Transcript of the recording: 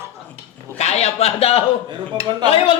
Kaya pa daw. Meron pa banda. Ay, wag.